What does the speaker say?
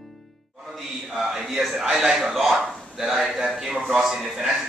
One of the ideas that I like a lot that came across in a financial